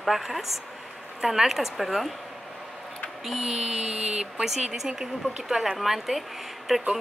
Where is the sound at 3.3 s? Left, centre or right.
Centre.